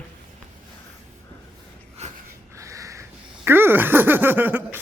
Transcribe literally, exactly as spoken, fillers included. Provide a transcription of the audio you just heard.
끝!